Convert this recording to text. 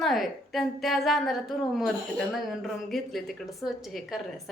नाही त्या त्या जाणाऱ्या रूमवरती, त्या नवीन रूम घेतली तिकडं स्वच्छ हे करायसाठी.